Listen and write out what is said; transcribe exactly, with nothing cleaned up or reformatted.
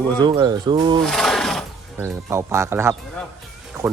สูงเออสูง เออเป่าปากกันแล้วครับ คน